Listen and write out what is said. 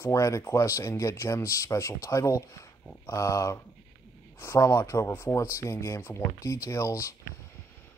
4 added quests and get gems special title from October 4th. See in game for more details.